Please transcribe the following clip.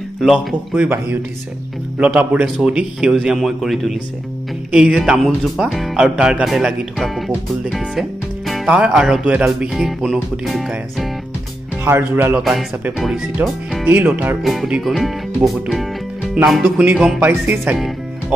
লহপহকৈ বাঢ়ি উঠিছে। লতাবোৰে চৌদিশ সেউজীয়াময় কৰি তুলিছে। এই যে তামোলজোপা আৰু তাৰ গাতে লাগি থকা কপৌফুল দেখিছে, তাৰ আঁৰতো এডাল বিশেষ বনৌষধি লুকাই আছে। হাড়জোৰা লতা হিচাপে পৰিচিত এই লতাৰ ঔষধি গুণ বহুতো। নামটো শুনি গম পাইছেই চাগে।